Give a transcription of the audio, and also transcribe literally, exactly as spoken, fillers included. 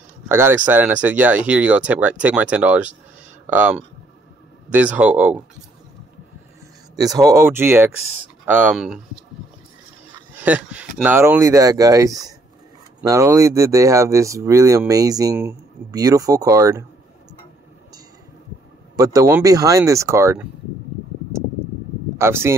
I got excited and I said, yeah, here you go. Take, take my ten dollars. Um, this Ho-Oh. This Ho-Oh G X. Um, not only that, guys. Not only did they have this really amazing, beautiful card, but the one behind this card, I've seen.